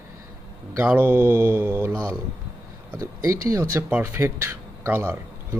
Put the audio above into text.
গাঢ় লাল। এইটাই হচ্ছে পারফেক্ট কালার।